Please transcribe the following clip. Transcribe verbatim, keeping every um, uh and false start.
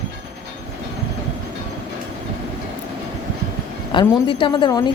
আর মন্দিরটা আমাদের অনেক।